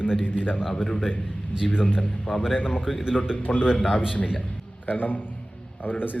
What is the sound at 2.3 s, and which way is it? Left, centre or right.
Speech, left.